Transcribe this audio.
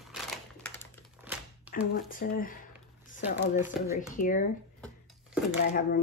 I want to set all this over here so that I have room.